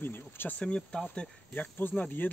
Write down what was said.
Občas se mě ptáte, jak poznat jedle.